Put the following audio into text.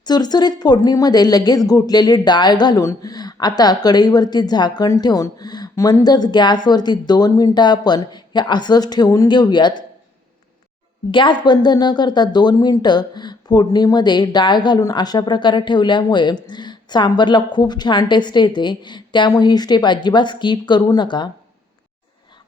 चुरचुरीत फोडणीमध्ये लगेच घोटलेली डाळ घालून आता कढईवरती झाकण ठेवून मंदच गॅसवरती 2 मिनटं आपण हे असंच ठेवून घेऊयात. गॅस बंद न करता 2 मिनटं फोडणीमध्ये डाळ घालून अशा प्रकारे ठेवल्यामुळे सांबारला खूप छान टेस्ट येते, त्यामुळे ही स्टेप अजिबात स्किप करू नका.